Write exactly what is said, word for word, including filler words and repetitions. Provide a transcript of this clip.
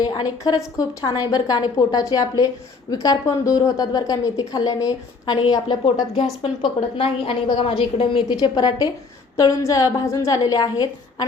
आणि खरंच खूप छान आहे बरं का. आणि पोटाचे आपले विकार पण दूर होतात बरं का मेथी खाल्ल्याने, आणि आपल्या पोटात गॅस पण पकडत नाही. आणि बघा माझ्या इकडे मेथीचे पराठे तळून जा भाजून झालेले आहेत. आणि.